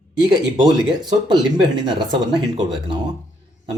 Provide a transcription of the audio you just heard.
ಈಗ ಈ ಬೌಲಿಗೆ ಸ್ವಲ್ಪ ಲಿಂಬೆಹಣ್ಣಿನ ರಸವನ್ನು ಹಿಂಡ್ಕೊಳ್ಬೇಕು ನಾವು.